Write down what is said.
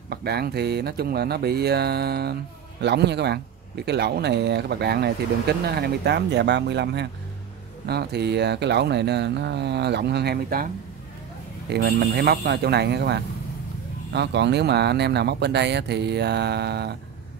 Bạc đạn thì nói chung là nó bị lỏng nha các bạn. Bị cái lỗ này, cái bạc đạn này thì đường kính nó 28 và 35 ha. Nó thì cái lỗ này nó rộng hơn 28. Thì mình phải móc chỗ này nha các bạn. Nó còn nếu mà anh em nào móc bên đây thì.